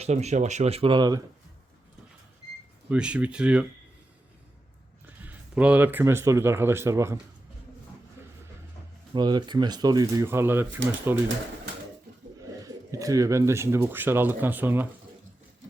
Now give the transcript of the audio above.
Başlamış yavaş yavaş buraları. Bu işi bitiriyor. Buralar hep kümes doluydu arkadaşlar, bakın. Buralar hep kümes doluydu. Yukarılar hep kümes doluydu. Bitiriyor. Ben de şimdi bu kuşları aldıktan sonra.